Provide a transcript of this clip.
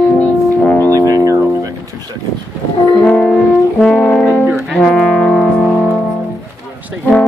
I'll leave that here. I'll be back in 2 seconds. Your hat. Stay here.